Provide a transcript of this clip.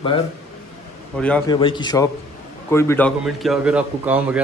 बाहर। और यहाँ पे भाई की शॉप, कोई भी डॉक्यूमेंट किया अगर आपको काम वगैरह।